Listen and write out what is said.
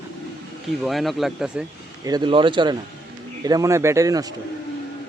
কি ভয়ানক লাগতাছে। এটা তো লড়ে চড়ে না, এটা মনে হয় ব্যাটারি নষ্ট।